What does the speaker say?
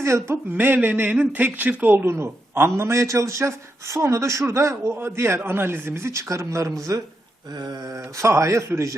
Yapıp M ve N'nin tek çift olduğunu anlamaya çalışacağız. Sonra da şurada o diğer analizimizi, çıkarımlarımızı sahaya süreceğiz.